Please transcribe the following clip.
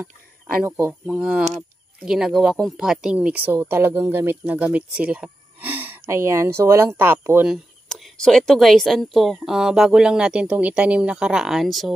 Ano ko, mga ginagawa kong potting mix. So, talagang gamit na gamit sila. Ayan. So, walang tapon. So, ito guys, ano to, bago lang natin tong itanim na karaan. So,